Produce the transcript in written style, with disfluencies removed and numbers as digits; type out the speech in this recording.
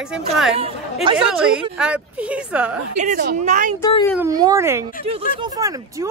Same time in Italy at Pisa. It is 9:30 in the morning. Dude, let's go find him. Do you